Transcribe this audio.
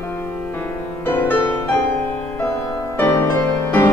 (no speech)